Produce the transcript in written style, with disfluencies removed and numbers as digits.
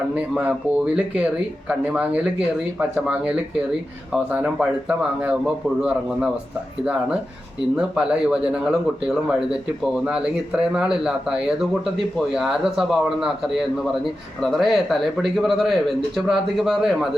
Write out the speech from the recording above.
പൂവിൽ കയറി, കണ്ണിമാങ്ങയിൽ കയറി, പച്ചമാങ്ങയിൽ കയറി, അവസാനം പഴുത്ത മാങ്ങയാകുമ്പോൾ പുഴു ഇറങ്ങുന്ന അവസ്ഥ. ഇതാണ് ഇന്ന് പല യുവജനങ്ങളും കുട്ടികളും വഴിതെറ്റി പോകുന്ന, അല്ലെങ്കിൽ ഇത്രയും നാളില്ലാത്ത ഏത് കൂട്ടത്തിൽ പോയി ആരുടെ സ്വഭാവമാണെന്ന് ആർക്കറിയാം എന്ന് പറഞ്ഞ് ബ്രദറേ തലയെ പിടിക്ക് ബ്രദറേ, ബന്ധിച്ച് പ്രാർത്ഥിക്ക് ബ്രദറേ,